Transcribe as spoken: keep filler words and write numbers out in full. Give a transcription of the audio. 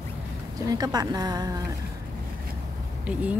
Cho nên các bạn để ý.